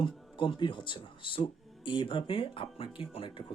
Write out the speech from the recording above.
Complete হচ্ছে না। So এইভাবে আপনাকে অনেকটা।